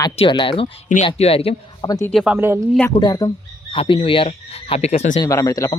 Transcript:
Active അല്ലായിരുന്നു, ഇനി active ആയിരിക്കും. അപ്പം TTF ഫാമിലെ എല്ലാ കൂട്ടുകാർക്കും happy new year, happy Christmas എന്ന് പറയാൻ പറ്റത്തില്ല. അപ്പം.